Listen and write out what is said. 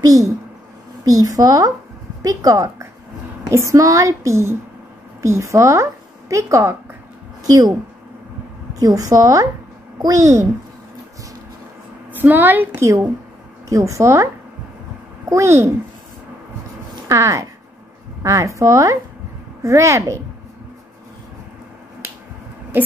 P, P for peacock. Small p, P for peacock. Q, Q for queen. Small q, Q for queen. R, R for rabbit.